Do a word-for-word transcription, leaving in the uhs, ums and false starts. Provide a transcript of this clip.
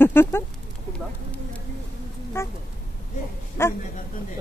あ、あ。